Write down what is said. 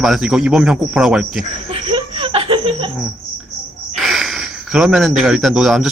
말해서 이거 이번 편 꼭 보라고 할게. 응. 그러면은 내가 일단 너 남자.